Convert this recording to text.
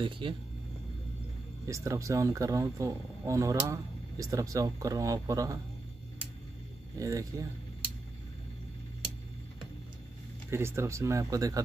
देखिए इस तरफ से ऑन कर रहा हूँ तो ऑन हो रहा, इस तरफ से ऑफ कर रहा हूँ ऑफ हो रहा। ये देखिए, फिर इस तरफ से मैं आपको दिखा।